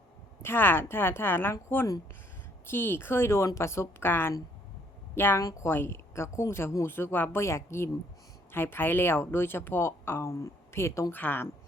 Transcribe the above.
ถ้าลางคนที่เคยโดนประสบการณ์อย่างข้อยก็คงจะรู้สึกว่าบ่อยากยิ้มให้ไผแล้ว โดยเฉพาะเพศตรงข้าม